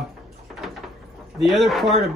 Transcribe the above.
The other part